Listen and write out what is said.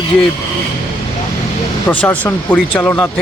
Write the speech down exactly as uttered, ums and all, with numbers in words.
যে প্রশাসন পরিচালনা।